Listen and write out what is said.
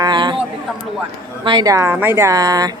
โนดเป็นตำรวจ ไม่ด่าไม่ด่า